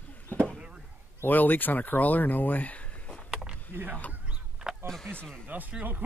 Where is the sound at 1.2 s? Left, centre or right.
Left.